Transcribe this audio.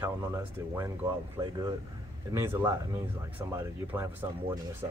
Counting on us to win, go out and play good. It means a lot. It means like somebody, you're playing for something more than yourself.